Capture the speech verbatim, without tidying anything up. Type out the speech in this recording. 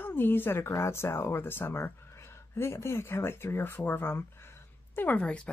Found these at a garage sale over the summer. I think I think I have like three or four of them. They weren't very expensive.